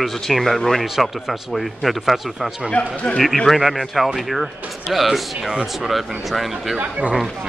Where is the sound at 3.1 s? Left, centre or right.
Centre.